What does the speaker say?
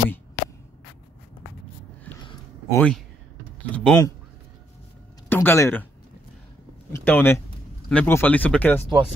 Oi. Oi, tudo bom? Então, galera. Então, né? Lembra que eu falei sobre aquela situação?